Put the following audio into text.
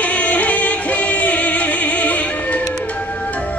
去。